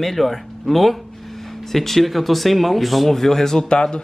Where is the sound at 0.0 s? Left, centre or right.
Centre.